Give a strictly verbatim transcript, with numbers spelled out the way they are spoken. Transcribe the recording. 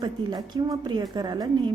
पतीला किंवा प्रियकराला नेहमी.